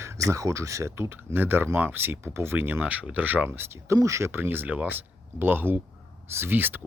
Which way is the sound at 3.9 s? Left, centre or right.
Right.